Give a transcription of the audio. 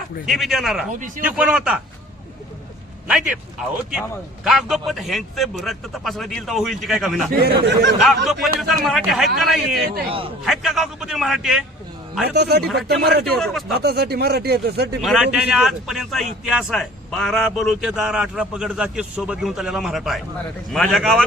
ते बी देणारा ते कोण होता? नाही ते, अहो, ते कागदोपत्र ह्यांचे रक्त तपासणी देईल तेव्हा होईल ती काय कमी ना. कागदोपत्री तर मराठी आहेत का नाही? आहेत का कागदोपत्री मराठी? अरे तुम्ही मतासाठी फक्त मराठी येतं. बसता. मतासाठी मराठी येतं, सर्टिफिकेट. मराठ्याने आजपर्यंतचा इतिहास आहे, 12 बलुतेदार 18 पगड जाती सोबत घेऊन चाललेला मराठा आहे माझ्या गावात.